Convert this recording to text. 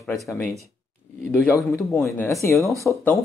Praticamente. E dois jogos muito bons, né? Assim, eu não sou tão